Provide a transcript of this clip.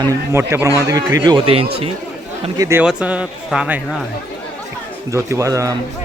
आणि मोठ्या प्रमाणात विक्री बी होते यांची, कारण की देवाचं स्थान आहे ना ज्योतिबा.